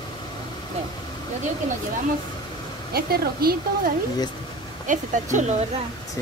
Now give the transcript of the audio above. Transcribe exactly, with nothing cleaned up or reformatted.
Bueno, yo digo que nos llevamos este rojito, David. Y este. Ese está chulo, ¿verdad? Sí.